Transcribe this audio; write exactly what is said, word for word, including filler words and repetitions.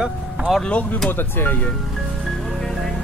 और लोग भी बहुत अच्छे हैं ये।